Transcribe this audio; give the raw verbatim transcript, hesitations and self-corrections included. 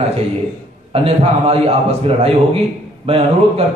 चाहिए, अन्यथा हमारी आपस में लड़ाई होगी। मैं अनुरोध कर।